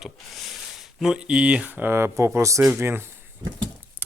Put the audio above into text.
Ну і попросив він.